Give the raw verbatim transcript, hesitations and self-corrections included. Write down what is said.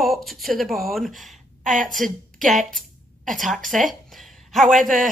Walked to the bone. I had to get a taxi. However,